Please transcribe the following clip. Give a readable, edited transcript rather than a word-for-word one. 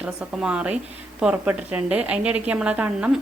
ഡ്രസ്സൊക്കെ മാറി പുറപ്പെട്ടിട്ടുണ്ട്. അതിന്റെ ഇടയ്ക്ക് നമ്മളെ കണ്ണം.